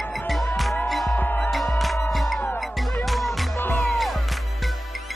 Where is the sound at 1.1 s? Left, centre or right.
Left.